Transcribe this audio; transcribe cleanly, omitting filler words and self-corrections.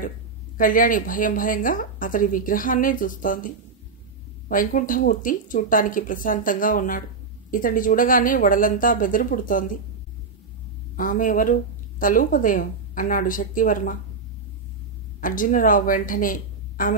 కళ్యాణి భయం భయంగా అతడి విగ్రహాన్నే చూస్తోంది. వైకుంఠమూర్తి చూడటానికి ప్రశాంతంగా ఉన్నాడు. ఇతన్ని చూడగానే వడలంతా బెదిరి పుడుతోంది. ఆమె ఎవరు? తలూపదయం అన్నాడు శక్తివర్మ. అర్జునరావు వెంటనే ఆమె